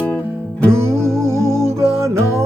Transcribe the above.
누가.